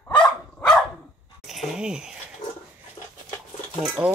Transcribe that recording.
Okay. Oh.